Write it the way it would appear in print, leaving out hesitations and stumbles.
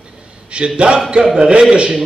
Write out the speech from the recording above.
שדווקא ברגע.